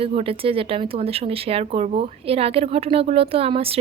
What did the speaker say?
ঘটেছে, যেটা আমি তোমাদের সঙ্গে শেয়ার করব। এর আগের ঘটনাগুলো তো আমার।